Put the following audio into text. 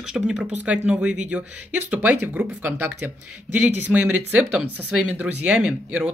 Чтобы не пропускать новые видео, и вступайте в группу ВКонтакте. Делитесь моим рецептом со своими друзьями и родственниками.